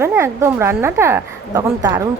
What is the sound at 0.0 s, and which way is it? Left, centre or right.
A woman's voice, centre.